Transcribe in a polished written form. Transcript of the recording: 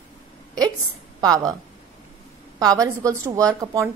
Its power. Power is equals to work upon